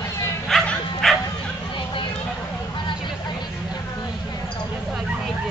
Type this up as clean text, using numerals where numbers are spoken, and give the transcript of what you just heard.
It's like, hey,